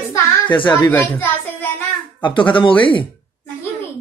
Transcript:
जैसे अभी बैठे। क्लासेस है ना, अब तो खत्म हो गई? नहीं हुई।